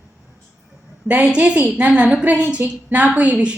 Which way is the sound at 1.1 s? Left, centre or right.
Right.